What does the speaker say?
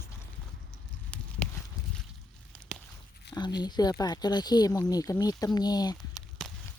เอานี่เสือป่าจระเข้หม่องนี้ก็มีตำแย